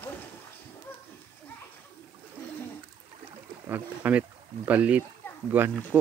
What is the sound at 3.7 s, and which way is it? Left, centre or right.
Speech, right.